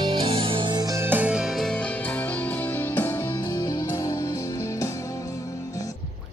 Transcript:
(no speech)